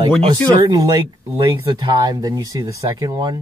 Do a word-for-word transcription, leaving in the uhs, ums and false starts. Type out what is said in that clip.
Like, a When you see the certain length length of time, then you see the second one.